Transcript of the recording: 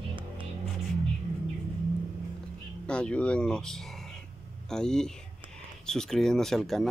Ayúdennos ahí suscribiéndose al canal.